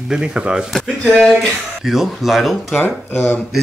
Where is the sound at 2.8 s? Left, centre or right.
Left.